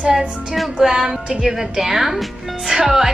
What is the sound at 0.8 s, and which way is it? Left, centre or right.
Speech, centre.